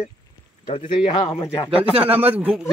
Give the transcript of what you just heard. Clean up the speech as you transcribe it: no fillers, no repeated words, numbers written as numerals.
गलती से यहाँ मत जाना। गलती से आना मत।